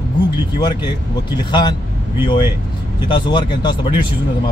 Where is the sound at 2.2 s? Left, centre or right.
Centre.